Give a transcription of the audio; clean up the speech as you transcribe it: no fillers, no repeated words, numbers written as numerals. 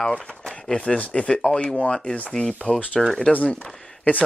If all you want is the poster, it doesn't, it's